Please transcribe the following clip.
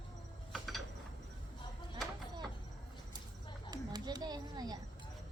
Món dễ đây không là vậy?